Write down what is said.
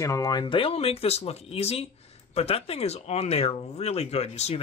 Online, they all make this look easy, but that thing is on there really good. You see